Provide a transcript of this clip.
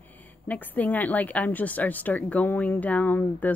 Next thing I start going down the